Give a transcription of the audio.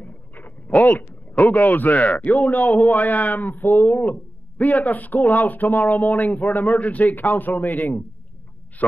Halt! Who goes there? You know who I am, fool. Be at the schoolhouse tomorrow morning for an emergency council meeting.